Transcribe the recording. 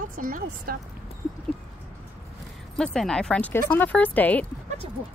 Some mouse stuff. Listen, I French kiss on the first date.